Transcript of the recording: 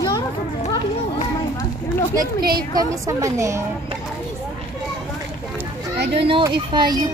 Nag-crave kami sa mani. I don't know if you